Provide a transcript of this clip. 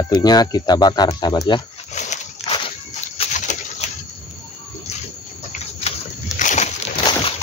Batunya kita bakar sahabat ya.